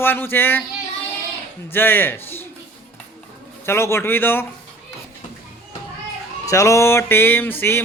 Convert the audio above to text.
છે? જયેશ. ચલો, ગોઠવી દો. ચલો, ટીમ સી.